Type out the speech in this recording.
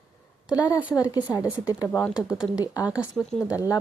తులారాశి వారికి సాడసతి ప్రభావం తగ్గుతుంది. ఆకస్మికంగా ధనలాభం.